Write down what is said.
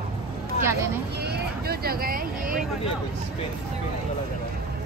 क्या लेने? ये जो जगह है ये।